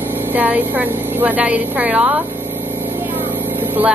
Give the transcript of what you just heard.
You want Daddy to turn it off? Yeah. It's loud.